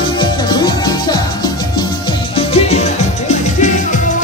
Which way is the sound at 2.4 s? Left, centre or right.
Centre.